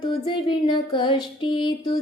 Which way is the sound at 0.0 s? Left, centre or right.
Centre.